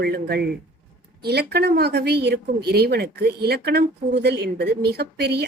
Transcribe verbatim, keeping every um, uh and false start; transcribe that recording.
கொள்ளுங்கள். இலக்கணமாகவே இருக்கும் இறைவனுக்கு இலக்கணம் கூறுதல் என்பது மிகப்பெரிய.